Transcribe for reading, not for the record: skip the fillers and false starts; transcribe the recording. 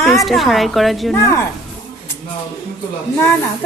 ফ্রিজটা সারাই করার জন্য। না না।